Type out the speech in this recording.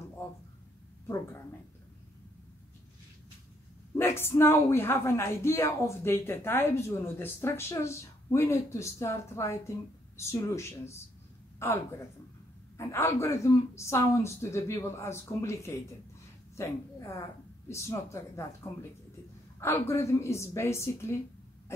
Of programming. Next, now we have an idea of data types, we know the structures, we need to start writing solutions, algorithm. An algorithm sounds to the people as complicated thing. It's not that complicated. Algorithm is basically a